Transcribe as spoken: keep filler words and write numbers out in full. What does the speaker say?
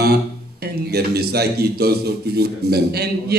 And les messages qu'il donne sont toujours les mêmes. And.